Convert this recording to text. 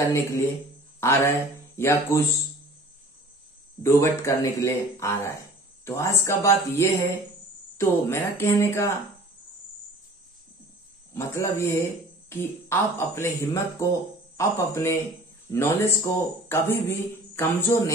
करने के लिए आ रहा है या कुछ डोबट करने के लिए आ रहा है। तो आज का बात यह है, तो मेरा कहने का मतलब ये है कि आप अपने हिम्मत को, आप अपने नॉलेज को कभी भी कमजोर नहीं।